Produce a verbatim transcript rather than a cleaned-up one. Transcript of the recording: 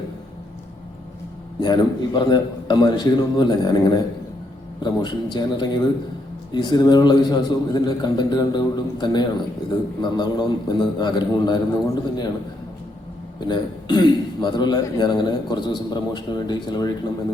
ഞാനും ഈ പറഞ്ഞ അമാനുഷികനൊന്നുമല്ല. ഞാനിങ്ങനെ പ്രൊമോഷൻ ചെയ്യാനിറങ്ങിയത് ഈ സിനിമയിലുള്ള വിശ്വാസവും ഇതിന്റെ കണ്ടന്റ് കണ്ടുകൊണ്ടും തന്നെയാണ്. ഇത് നന്നാവണം എന്ന് ആഗ്രഹം ഉണ്ടായിരുന്നതുകൊണ്ട് തന്നെയാണ്. പിന്നെ മാത്രമല്ല, ഞാനങ്ങനെ കുറച്ച് ദിവസം പ്രൊമോഷന് വേണ്ടി ചെലവഴിക്കണം എന്ന്.